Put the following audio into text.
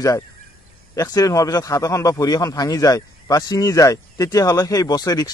যায়, এক্সিডেণ্ট হোৱাৰ পিছত হাত এখন বা ভৰি এখন ভাঙি যায় বা ছিঙি যায়, তেতিয়াহ'লে সেই বছে ৰিস্ক।